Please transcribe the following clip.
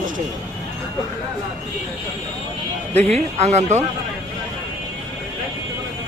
দেখি আঙ্গান তো।